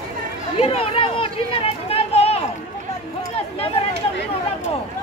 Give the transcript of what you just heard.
위로 오라고. 뒷말 하지 말고. 거기 가서 내말 하지 말고 위로 오라고.